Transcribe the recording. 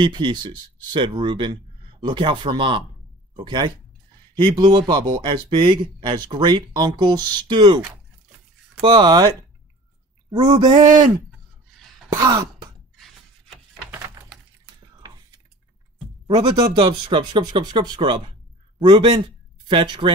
Pieces, said Reuben. Look out for Mom, okay? He blew a bubble as big as Great Uncle Stu. But Reuben! Pop! Rub-a-dub-dub, scrub, scrub, scrub, scrub, scrub. Reuben, fetch Grandma.